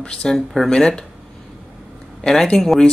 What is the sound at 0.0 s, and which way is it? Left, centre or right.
Speech, centre.